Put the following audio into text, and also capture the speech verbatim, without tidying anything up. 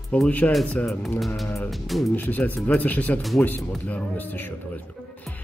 Получается, ну не шестьдесят семь, давайте шестьдесят восемь, вот для ровности счета возьмем.